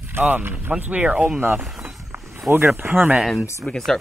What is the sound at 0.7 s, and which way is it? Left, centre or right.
Speech, right.